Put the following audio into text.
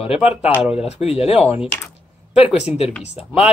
Repartaro della Scuderia Leoni per questa intervista.